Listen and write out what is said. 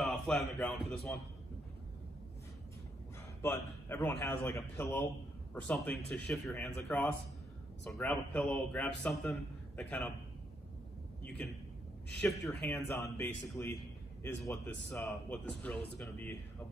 Flat on the ground for this one. But everyone has like a pillow or something to shift your hands across. So grab a pillow, grab something that kind of you can shift your hands on, basically, is what this drill is going to be.